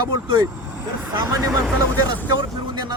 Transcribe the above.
बोलतोय? तर सामान्य माणसाला उद्या रस्त्यावर फिरवून देणार.